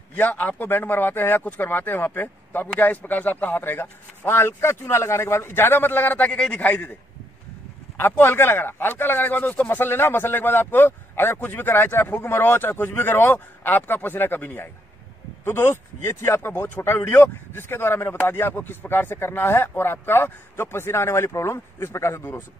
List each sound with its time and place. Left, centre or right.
0.1 s speech: left
8.0 s speech: left